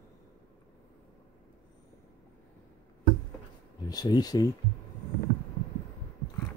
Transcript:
Du CIC.